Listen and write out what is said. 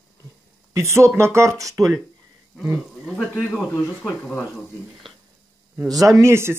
500 на карту, что ли? Ну, в эту игру ты уже сколько вложил денег? За месяц.